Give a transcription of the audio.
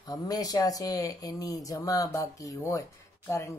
હંમેશા છે એની જમા બાકી હોય, કારણ.